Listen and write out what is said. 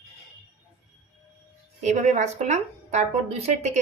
এইভাবে ভাঁজ করলাম। তারপর দুই সাইড থেকে।